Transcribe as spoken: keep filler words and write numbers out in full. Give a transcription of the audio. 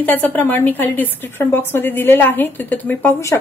त्याचं प्रमाण मी खाली डिस्क्रिप्शन बॉक्समध्ये दिलेलं आहे, तिथे तुम्ही पाहू शकता.